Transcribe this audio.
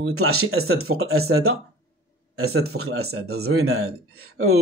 ويطلع شي أسد فوق الاسده، أسد فوق الاسده، زوينة هذه.